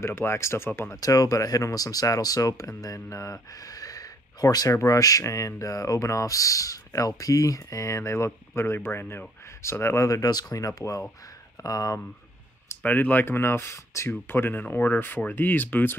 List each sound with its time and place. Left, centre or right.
0.0 s speech: left
1.0 s speech: left
12.8 s speech: left